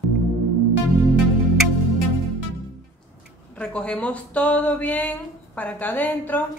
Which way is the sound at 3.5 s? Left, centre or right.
Centre.